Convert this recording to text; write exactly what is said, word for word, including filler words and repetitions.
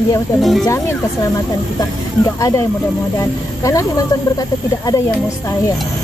Dia sudah menjamin keselamatan kita. Nggak ada yang mudah-mudahan. Karena firman Tuhan berkata tidak ada yang mustahil.